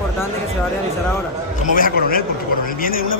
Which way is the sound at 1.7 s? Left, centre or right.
Left.